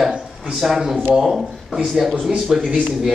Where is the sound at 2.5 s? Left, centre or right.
Centre.